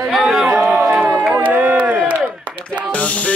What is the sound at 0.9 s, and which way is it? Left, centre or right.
Crowd, right.